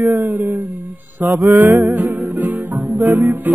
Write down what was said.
Quieren saber de mi.